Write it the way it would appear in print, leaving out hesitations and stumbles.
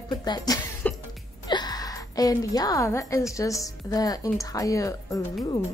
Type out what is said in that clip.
Put that. And yeah, that is just the entire room.